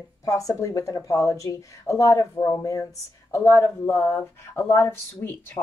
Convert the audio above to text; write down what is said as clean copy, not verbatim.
Possibly with an apology, a lot of romance, a lot of love, a lot of sweet talk.